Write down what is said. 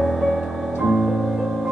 (no speech)